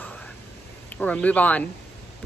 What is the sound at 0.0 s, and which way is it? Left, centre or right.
Whispering, centre.